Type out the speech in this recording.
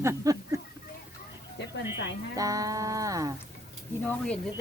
เจ๊เปิ้ลสายห้า จ้า พี่น้องเห็นอยู่